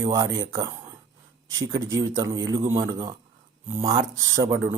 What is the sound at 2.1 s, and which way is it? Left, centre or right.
Speech, centre.